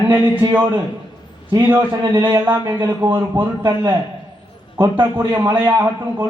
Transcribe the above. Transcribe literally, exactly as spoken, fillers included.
தன்னெழுச்சியோடு சீதோஷண நிலையெல்லாம் எங்களுக்கு ஒரு பொருட்டல்ல. கொட்டக்கூடிய மழையாகட்டும்.